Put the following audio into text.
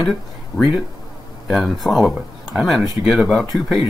It, read it, and follow it. I managed to get about 2 pages.